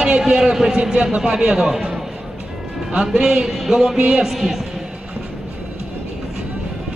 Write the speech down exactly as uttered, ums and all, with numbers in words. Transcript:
Первый претендент на победу Андрей Голумбиевский.